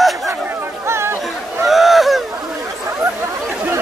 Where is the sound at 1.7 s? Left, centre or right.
Centre.